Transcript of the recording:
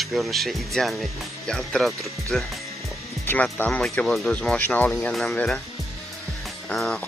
Ko'rinishi идеальный, yaltirab turibdi. Ikki marta мойка bo'ldi o'zi mashina olingandan beri.